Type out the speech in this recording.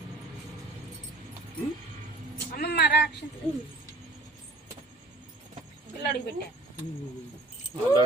అమ్మమ్మ రా, అక్షంతలు పిల్లడికి పెట్టా.